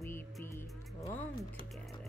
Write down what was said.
We belong together.